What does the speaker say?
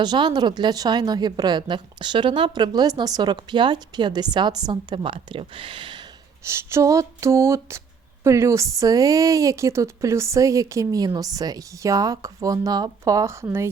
Жанру для чайно-гібридних. Ширина приблизно 45-50 см. Що тут плюси, які тут плюси, які мінуси? Як вона пахне,